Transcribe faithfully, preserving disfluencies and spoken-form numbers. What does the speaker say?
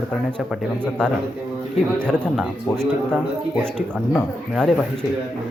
करण्याच्या पाठीमागचं कारण की विद्यार्थ्यांना पौष्टिकता, पौष्टिक अन्न मिळाले पाहिजे.